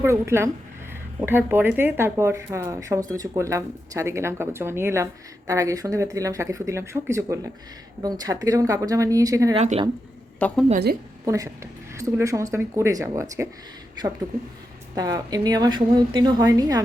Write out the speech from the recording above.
করে উঠলাম, ওঠার পরেতে তারপর সমস্ত কিছু করলাম, ছাদে গেলাম, কাপড় জামা নিয়ে এলাম, তার আগে সন্ধেবাতি দিলাম, শাঁখি ফু দিলাম, সব কিছু করলাম। এবং ছাদ থেকে যখন কাপড় জামা নিয়ে সেখানে রাখলাম তখন বাজে 6:45। সমস্তগুলো সমস্ত আমি করে যাবো আজকে সবটুকু। তা এমনি আমার সময় উত্তীর্ণ হয়নি।